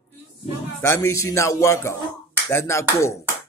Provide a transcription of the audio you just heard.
That means she's not welcome. That's not cool.